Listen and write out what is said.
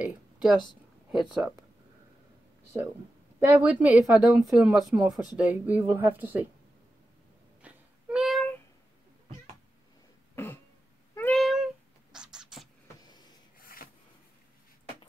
Just heads up. So bear with me if I don't film much more for today. We will have to see. Meow. Meow.